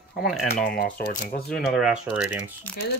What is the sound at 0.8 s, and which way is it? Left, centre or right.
Speech, left.